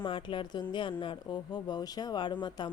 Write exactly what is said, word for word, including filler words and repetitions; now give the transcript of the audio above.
మాట్లాడుతుంది అన్నాడు. ఓహో! బహుశా వాడు మా.